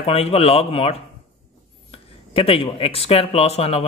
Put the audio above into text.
କ'ଣ ହେଇଯିବ? Log mud କେତେ ହେଇଯିବ? X square plus one ହେବ।